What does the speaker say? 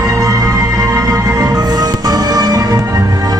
(no speech)